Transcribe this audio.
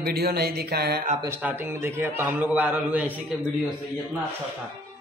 Video नहीं दिखाए हैं, आप स्टार्टिंग में देखिएगा तो हम लोग वायरल हुए इसी के वीडियो से, ये इतना अच्छा था।